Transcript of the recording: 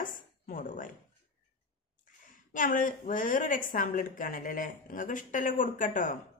Mod y. ഇനി നമ്മൾ വേറൊരു എക്സാമ്പിൾ എടുക്കുകയാണല്ലോ അല്ലേ? നിങ്ങൾക്ക് ഇഷ്ടമല്ലേ കൊടുക്കട്ടോ.